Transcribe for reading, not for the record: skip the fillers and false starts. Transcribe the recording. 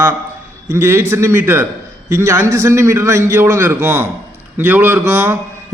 இங்கே 8 சென்டிமீட்டர், இங்கே 5 சென்டிமீட்டர்னா இங்கே எவ்வளோங்க இருக்கும்? இங்கே எவ்வளோ இருக்கும்?